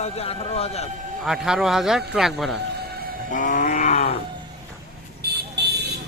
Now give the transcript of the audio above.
18,000। 18,000 truck ভাড়া।